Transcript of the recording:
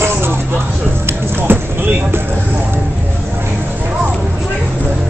Malik.